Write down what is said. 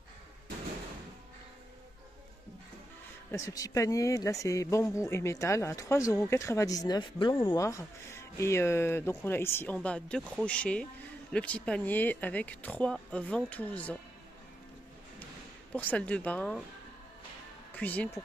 Là, ce petit panier, là c'est bambou et métal à 3,99 €, blanc ou noir. Et donc on a ici en bas deux crochets, le petit panier avec trois ventouses. Pour salle de bain, cuisine,